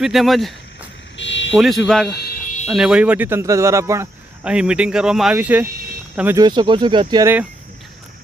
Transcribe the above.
તેમજ પોલીસ વિભાગ અને વહીવટી તંત્ર દ્વારા પણ અહીં મિટિંગ કરવામાં આવી છે. તમે જોઈ શકો છો કે અત્યારે.